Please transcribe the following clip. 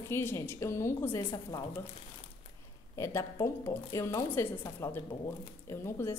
Aqui, gente, eu nunca usei essa fralda. É da Pompom. Eu não sei se essa fralda é boa. Eu nunca usei.